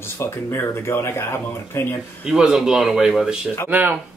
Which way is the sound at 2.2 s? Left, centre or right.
Centre.